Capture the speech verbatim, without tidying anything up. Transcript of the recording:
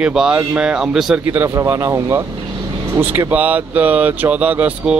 के बाद मैं अमृतसर की तरफ रवाना होऊंगा। उसके बाद चौदह अगस्त को।